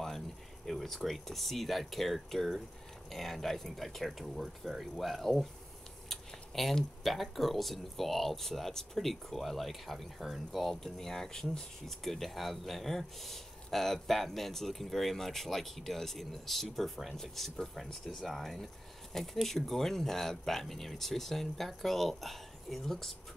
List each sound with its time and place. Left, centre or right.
0.7 s speech: centre